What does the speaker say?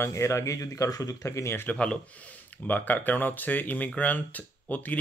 এর আগেই যদি কারো সুযোগ থাকে নিয়ে আসলে ভালো, বা কেননা হচ্ছে ইমিগ্রান্ট অতিরিক্ত।